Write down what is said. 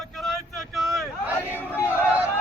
करायचं काय?